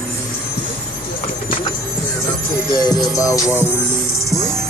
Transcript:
And I put that in my rollie.